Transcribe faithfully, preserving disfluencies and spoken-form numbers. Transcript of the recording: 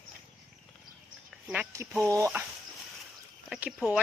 นักคิโพ นักคิโพ.